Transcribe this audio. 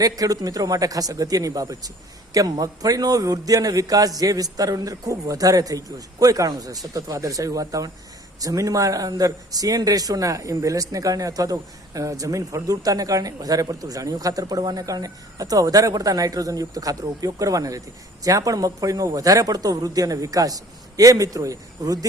દરેક ખેડૂત મિત્રો માટે ખાસ અગત્યની બાબત છે કે મગફળીનો વૃદ્ધિ અને વિકાસ જે વિસ્તારોની અંદર ખૂબ વધારે થઈ ગયો છે, કોઈ કારણોસર સતત વાદળછાયું વાતાવરણ, જમીનમાં અંદર સીએન રેશિયોના ઇમ્બેલેન્સને કારણે અથવા તો જમીન ફળદ્રુપતાને કારણે, વધારે પડતું ઝાણિયું ખાતર પડવાને કારણે અથવા વધારે પડતા નાઇટ્રોજનયુક્ત ખાતરો ઉપયોગ કરવાના લીધે જ્યાં પણ મગફળીનો વધારે પડતો વૃદ્ધિ અને વિકાસ, એ મિત્રોએ વૃદ્ધિ.